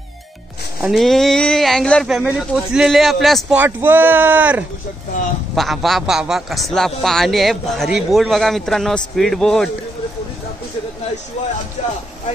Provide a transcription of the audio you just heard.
आणि angler family पोचलेले आपल्या स्पॉटवर. बाबा बाबा, कसला पाणी आहे, भारी बोट बघा मित्रांनो, स्पीड बोट.